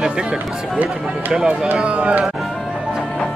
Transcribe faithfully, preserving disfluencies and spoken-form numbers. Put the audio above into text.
Entdeckt, da kriegst du Brötchen und Nutella, sag ich mal.